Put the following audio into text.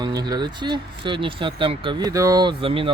Шановні глядачі, сьогоднішня темка відео — заміна.